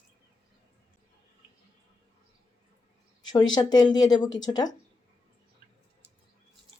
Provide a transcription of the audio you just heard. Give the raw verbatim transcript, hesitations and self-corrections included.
সরিষার তেল দিয়ে দেবো কিছুটা।